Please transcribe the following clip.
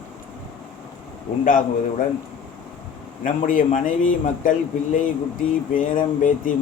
உண்டாகுவதுடன் நம்முடைய மனைவி, மக்கள், பிள்ளை, குட்டி, பேரம், பேத்தி.